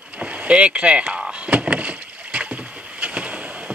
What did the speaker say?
Ik zeg haar.